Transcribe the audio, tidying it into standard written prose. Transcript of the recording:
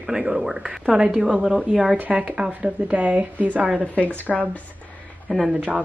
When I go to work. Thought I'd do a little ER tech outfit of the day. These are the Fig scrubs and then the jog.